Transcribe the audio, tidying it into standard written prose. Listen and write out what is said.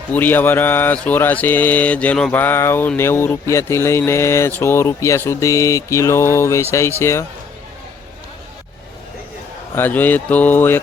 પુરિયાવાળા સોરા છે, જેનો ભાવ 90 રૂપિયાથી લઈને 100 રૂપિયા સુધી કિલો વેચાય છે. આ જોઈએ તો એક.